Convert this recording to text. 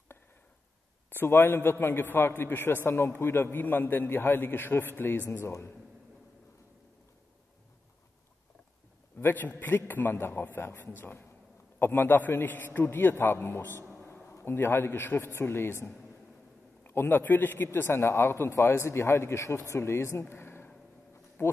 Zuweilen wird man gefragt, liebe Schwestern und Brüder, wie man denn die Heilige Schrift lesen soll. Welchen Blick man darauf werfen soll. Ob man dafür nicht studiert haben muss, um die Heilige Schrift zu lesen. Und natürlich gibt es eine Art und Weise, die Heilige Schrift zu lesen, wo